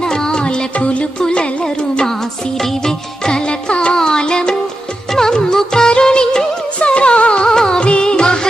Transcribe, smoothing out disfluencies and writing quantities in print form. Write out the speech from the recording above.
కులుకులలరు మా సిరివే కలకాలము మమ్ము కరుణించరావే.